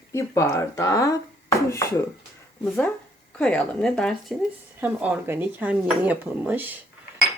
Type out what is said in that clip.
Bir bardak turşumuza koyalım. Ne dersiniz? Hem organik hem yeni yapılmış.